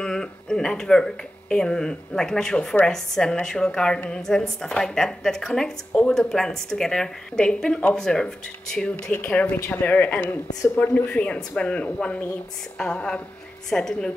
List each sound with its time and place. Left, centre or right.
0.0 s a woman's voice: centre
9.1 s speech: left
12.7 s a woman's voice: centre